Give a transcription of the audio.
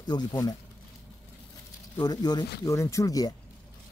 여기 보면 요런 줄기에.